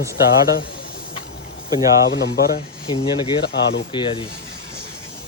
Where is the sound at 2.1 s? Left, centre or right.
Left.